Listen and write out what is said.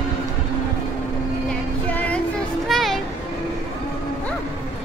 Like, share and subscribe.